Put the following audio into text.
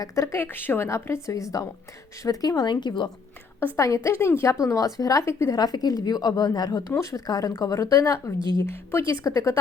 Директорки, якщо вона працює з дому. Швидкий маленький влог. Останній тиждень я планувала свій графік під графіки Львівобленерго, тому швидка ранкова рутина в дії. Потіскати кота.